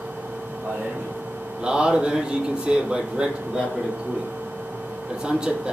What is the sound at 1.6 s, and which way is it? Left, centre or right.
A man's voice, centre.